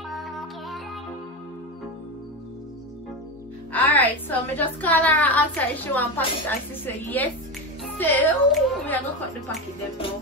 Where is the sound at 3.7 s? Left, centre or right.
Centre.